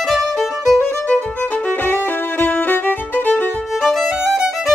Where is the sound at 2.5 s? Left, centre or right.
Left.